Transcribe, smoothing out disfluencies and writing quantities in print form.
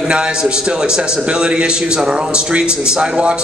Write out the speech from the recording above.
Recognize there's still accessibility issues on our own streets and sidewalks.